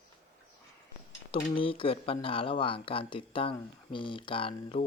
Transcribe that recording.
ตรงนี้เกิดปัญหาระหว่างการติดตั้งมีการรั่ว